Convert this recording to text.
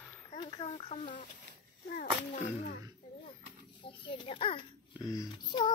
Không không không.